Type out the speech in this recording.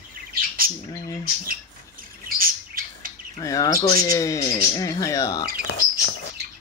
Haya, ko ye, haya.